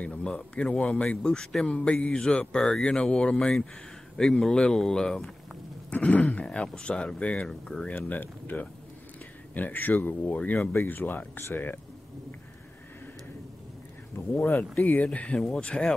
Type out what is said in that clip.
Them up. You know what I mean? Boost them bees up there, you know what I mean? Even a little apple cider vinegar in that sugar water. You know, bees like that. But what I did and what's happened.